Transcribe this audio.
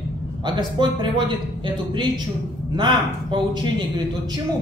А Господь приводит эту притчу нам в поучение, говорит, вот чему